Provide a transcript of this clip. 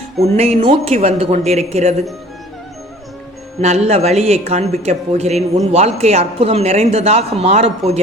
உன்னை நோக்கி வந்து கொண்டிருக்கிறது. நல்ல வழியை காண்பிக்கப் போகிறேன். உன் வாழ்க்கை அற்புதம் நிறைந்ததாக மாறப்போகிறது.